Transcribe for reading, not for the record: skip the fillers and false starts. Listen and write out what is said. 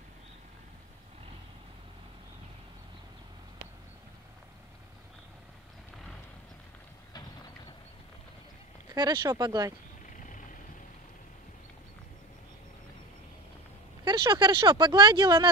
Хорошо, погладь. Хорошо, хорошо, погладила, она.